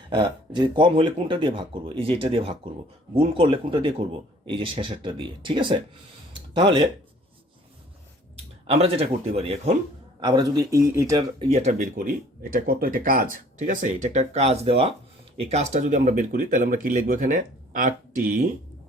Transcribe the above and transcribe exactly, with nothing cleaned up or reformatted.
যে কম হলে কোনটা দিয়ে ভাগ করব? এই যে এটা দিয়ে ভাগ করব। গুণ করলে কোনটা দিয়ে করব? এই যে শেষেরটা দিয়ে, ঠিক আছে? তাহলে আমরা যেটা করতে পারি এখন, আমরা যদি এই এটার ইয়েটা বের করি, এটা কত? এটা কাজ, ঠিক আছে? এটা একটা কাজ দেওয়া। এই কাজটা যদি আমরা বের করি, তাহলে আমরা কি লিখবো এখানে? আটটি।